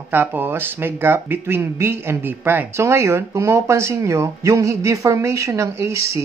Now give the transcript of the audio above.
Tapos, may gap between B and B prime. So ngayon, kung mapapansin nyo, yung deformation ng AC